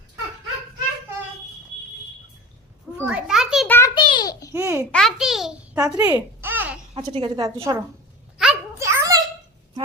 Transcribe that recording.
দাদি দাদি। কি? দাদি। তাড়াতাড়ি। আচ্ছা ঠিক আছে, তাড়াতাড়ি সরো।